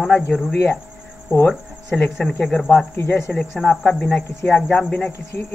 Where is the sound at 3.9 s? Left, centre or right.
Centre.